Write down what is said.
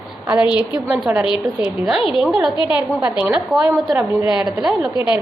அதோட எக்யூப்மெண்ட்ஸோட ரேட்டும் சேர்த்து தான். இது எங்கே லொக்கேட் ஆயிருக்குன்னு பார்த்தீங்கன்னா கோயம்புத்தூர் அப்படின்ற இடத்துல லொக்கேட் ஆயிருக்கு.